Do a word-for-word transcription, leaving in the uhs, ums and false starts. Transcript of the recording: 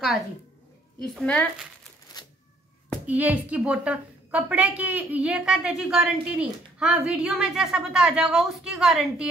का जी। इसमें ये इसकी बॉटम, कपड़े की ये कहते जी गारंटी नहीं, हाँ वीडियो में जैसा बताया जाएगा उसकी गारंटी।